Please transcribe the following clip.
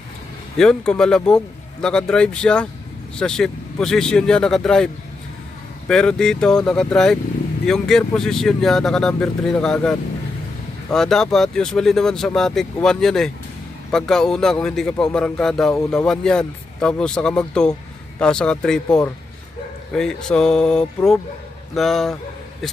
Yun, kumalabog, nakadrive siya. Sa shift position niya, nakadrive. Pero dito, nakadrive, yung gear position niya, naka number 3 na kaagad. Dapat, usually naman sa matic, 1 yan eh. Pagka una, kung hindi ka pa umarangkada, una 1 yan. Tapos saka mag 2, tapos saka 3, 4. Okay, so prove na.